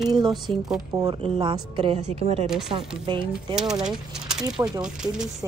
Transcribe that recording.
Y los 5 por las 3, así que me regresan $20. Y pues yo utilicé.